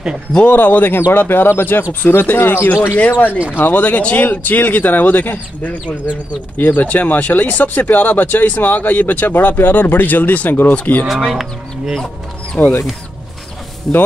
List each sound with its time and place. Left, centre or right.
0.5 s speech: left
2.3 s speech: left
2.6 s speech: left
3.3 s speech: right
3.5 s speech: left
11.3 s speech: centre
12.5 s speech: left